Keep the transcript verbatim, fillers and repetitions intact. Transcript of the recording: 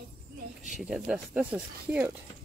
She did this. This is cute.